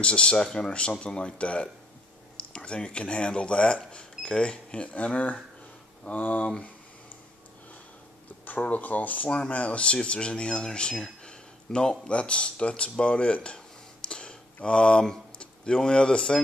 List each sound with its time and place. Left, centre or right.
0.0 s speech: centre; by 6.5 s left
8.5 s speech: left
9.3 s speech: left
14.0 s a sound: centre